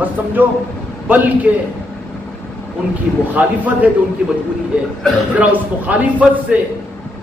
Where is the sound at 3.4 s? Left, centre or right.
Centre.